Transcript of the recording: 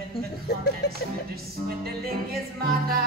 The con man swindling his mother.